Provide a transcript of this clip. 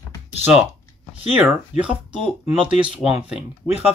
So here you have to notice one thing. We have